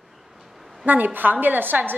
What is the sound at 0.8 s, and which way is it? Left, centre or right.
A woman's voice, right.